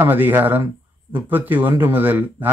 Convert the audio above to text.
அதிகாரம் 31 முதல்.